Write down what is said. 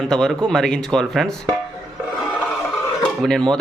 వరకు మరిగించుకోవాలి ఫ్రెండ్స్. ఇప్పుడు నేను మూత